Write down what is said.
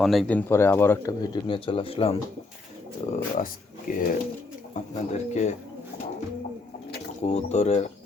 অনেকদিন পরে আবার একটা ভিডিও নিয়ে চলে আসলাম। তো আজকে আপনাদেরকে কবুতরের।